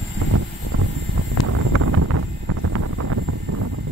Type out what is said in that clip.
(no speech)